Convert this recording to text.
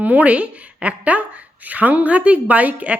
মোড়ে একটা সাংঘাতিক বাইক।